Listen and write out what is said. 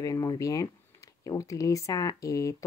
Ven muy bien. Utiliza.